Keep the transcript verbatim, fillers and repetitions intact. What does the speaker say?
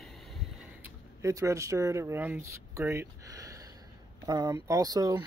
It's registered, it runs great. Um, also,